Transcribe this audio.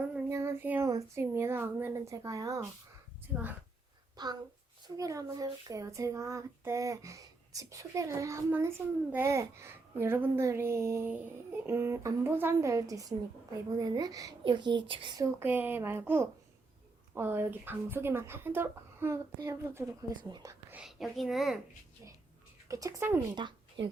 안녕하세요, 원수입니다. 오늘은 제가 방 소개를 한번 해볼게요. 제가 그때 집 소개를 한번 했었는데 여러분들이 안 본 사람들도 있으니까 이번에는 여기 집 소개 말고 여기 방 소개만 해보도록 하겠습니다. 여기는 이렇게 책상입니다.